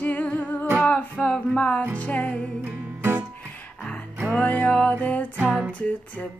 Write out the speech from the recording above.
You off of my chest. I know you're the type to tip.